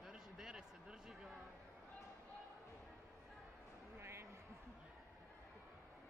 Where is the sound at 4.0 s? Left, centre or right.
Right.